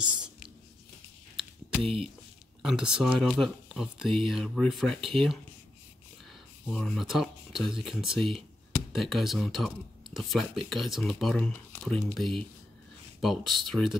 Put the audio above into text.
The underside of it, of the roof rack here, or on the top. So as you can see, that goes on the top, the flat bit goes on the bottom, putting the bolts through the